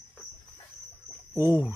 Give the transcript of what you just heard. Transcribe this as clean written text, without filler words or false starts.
오.